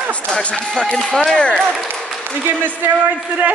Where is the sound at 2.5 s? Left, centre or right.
Right.